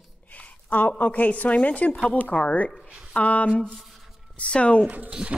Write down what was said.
Okay, so I mentioned public art. So.